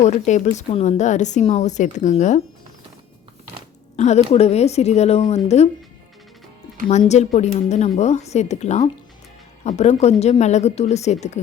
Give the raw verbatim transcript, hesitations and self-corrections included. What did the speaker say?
ஒரு table spoon வந்து அரிசி மாவு சேர்த்துக்கோங்க. அது கூடவே சிறிதளவு வந்து மஞ்சள் பொடி வந்து நம்ம சேர்த்துக்கலாம். அப்புறம் கொஞ்சம் மிளகுத்தூள் சேர்த்துக்குங்க.